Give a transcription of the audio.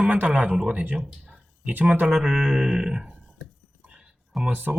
1,000만 달러 정도가 되죠. 2천만 달러를 한번 써볼까요?